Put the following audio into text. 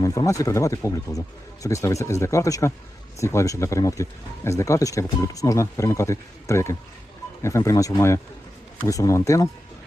Інформацію передавати по Bluetooth. Сюди ставиться SD-карточка, ці клавіші для перемотки SD-карточки або по Bluetooth можна перемикати треки. FM-приймач має висувну антенну.